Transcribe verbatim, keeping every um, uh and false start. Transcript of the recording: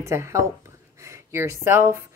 To help yourself.